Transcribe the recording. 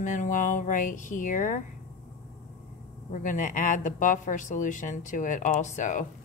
Well right here. We're going to add the buffer solution to it also.